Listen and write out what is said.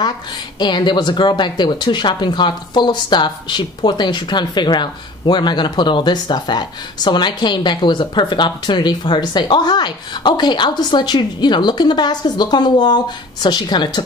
And there was a girl back there with two shopping carts full of stuff. She, poor thing, she was trying to figure out, where am I going to put all this stuff at? So when I came back, it was a perfect opportunity for her to say, oh, hi, okay, I'll just let you, you know, look in the baskets, look on the wall. So she kind of took